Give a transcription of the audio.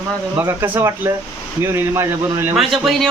बघा कसं वाटलं मेवणीने माझ्या बनवलेल्या वस्तू. माझ्या बहिणी.